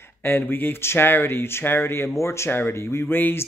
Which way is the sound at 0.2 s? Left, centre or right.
Left.